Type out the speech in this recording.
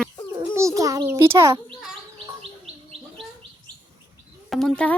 পিঠা। মুনতাহা।